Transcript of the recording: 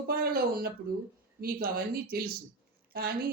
రూపాలలో ఉన్నప్పుడు మీకు అవన్నీ తెలుసు. కానీ.